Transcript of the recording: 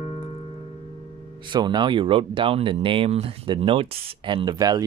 So now you wrote down the name, the notes, and the value.